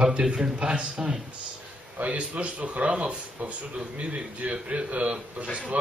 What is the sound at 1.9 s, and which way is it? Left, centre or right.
Speech, right.